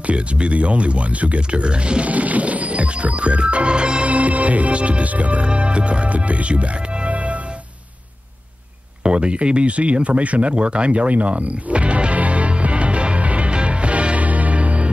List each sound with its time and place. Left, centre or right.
0.0 s speech: right
4.1 s speech: right
9.0 s a sound: right